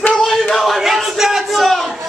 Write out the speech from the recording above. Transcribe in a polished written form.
It's that song!